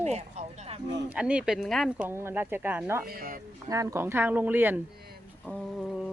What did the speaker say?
อันนี้เป็นงานของราชการเนาะ งานของทางโรงเรียน โอ้